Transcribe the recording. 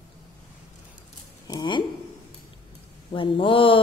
And one more.